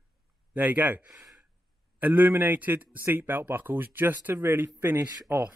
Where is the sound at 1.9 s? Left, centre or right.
Right.